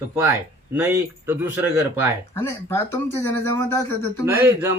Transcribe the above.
तर पाय, नाही तर दुसरं घर पाय. आणि तुमचे जण जमत असलं तर तुम्ही नाही.